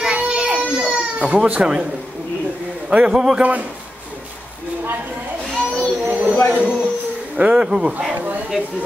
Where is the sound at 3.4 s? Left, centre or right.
Right.